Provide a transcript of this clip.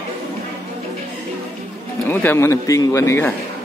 त्यहाँ मुनि पिङ पनि क्या।